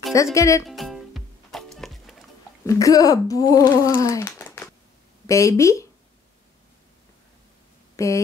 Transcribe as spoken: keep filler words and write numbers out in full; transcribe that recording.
Let's get it. Good boy. Baby. Baby.